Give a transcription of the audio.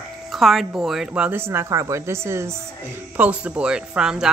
Cardboard. Well, this is not cardboard. This is posterboard from